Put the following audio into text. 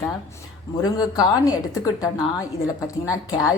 முருங்கைக்கான்னு எடுத்துக்கிட்டோன்னா இதில் பார்த்திங்கன்னா.